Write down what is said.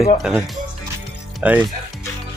Ay.